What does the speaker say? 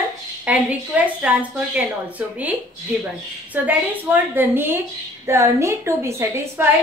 and request transfer can also be given. So that is what the need to be satisfied.